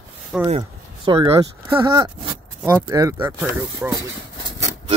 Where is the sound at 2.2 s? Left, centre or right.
Right.